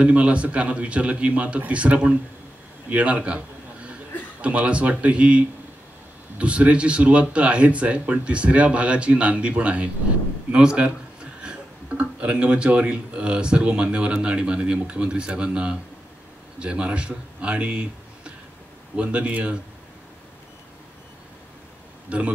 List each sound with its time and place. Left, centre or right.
0.0 s a man's voice: centre
22.1 s speech: right